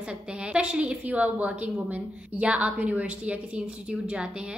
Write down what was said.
सकते हैं, specially if you are working woman या आप यूनिवर्सिटी या किसी इंस्टीट्यूट जाते हैं।